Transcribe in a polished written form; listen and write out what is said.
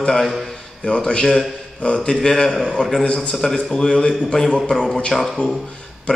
Thai. Jo, takže ty dvě organizace tady spolu jeli úplně od prvopočátku.